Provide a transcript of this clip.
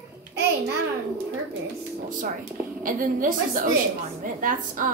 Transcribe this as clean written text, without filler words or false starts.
Hey, not on purpose. Oh, sorry. And then this is the ocean monument. That's